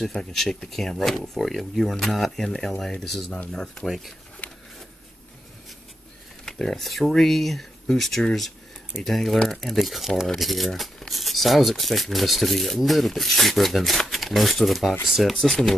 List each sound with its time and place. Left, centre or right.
0.0 s speech: centre
4.4 s a sound: left
6.4 s speech: centre